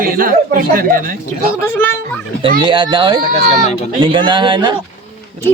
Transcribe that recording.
Liad na oy. Ning ganahan na.